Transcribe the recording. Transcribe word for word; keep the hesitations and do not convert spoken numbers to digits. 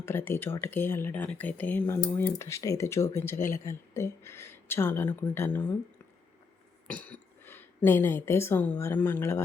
ప్రతి చోటకి వెళ్ళడానికైతే మనం ఇంట్రెస్ట్ అయితే చూపించగలిగితే చాలు అనుకుంటాను. నేనైతే సోమవారం, మంగళవారం.